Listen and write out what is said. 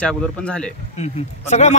अगोदर पण झाले. सगळ्या.